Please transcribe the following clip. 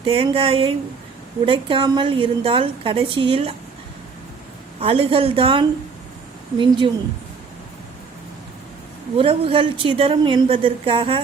தேங்காயை உடைக்காமல் இருந்தால் கடைசியில் அழுகல்தான் மிஞ்சும். உறவுகள் சிதறும் என்பதற்காக.